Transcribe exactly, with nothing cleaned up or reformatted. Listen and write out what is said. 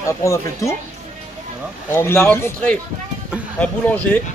Après, on a fait le tour. Voilà. On a rencontré un boulanger.